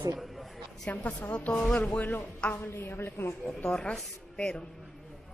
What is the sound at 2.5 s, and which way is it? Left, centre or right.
A woman's voice, left.